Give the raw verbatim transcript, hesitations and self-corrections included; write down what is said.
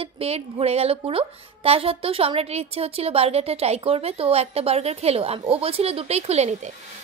পেট ভরে গেল পুরো। তা সত্ত্বেও সম্রাটের ইচ্ছে হচ্ছিল বার্গারটা ট্রাই করবে, তো ও একটা বার্গার খেলো। ও বলছিল দুটোই খুলে নিতে।